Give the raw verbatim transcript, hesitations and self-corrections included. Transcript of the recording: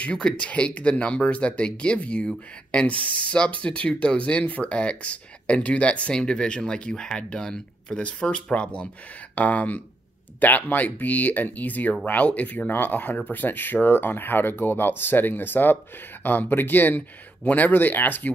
You could take the numbers that they give you and substitute those in for x and do that same division like you had done for this first problem. Um, that might be an easier route if you're not a hundred percent sure on how to go about setting this up. Um, but again, whenever they ask you